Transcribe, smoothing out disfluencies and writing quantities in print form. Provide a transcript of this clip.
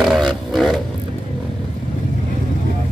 (no speech)